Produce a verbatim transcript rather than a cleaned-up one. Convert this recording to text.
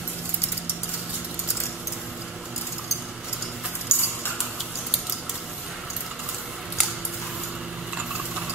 (no speech)